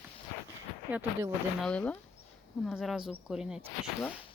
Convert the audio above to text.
Я туди води налила, вона зразу в корінець пішла.